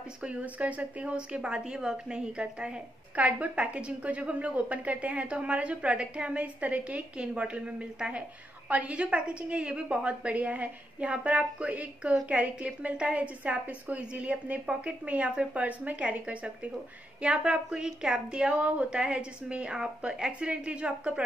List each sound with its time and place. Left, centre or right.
0.2 s speech: right
10.3 s speech: right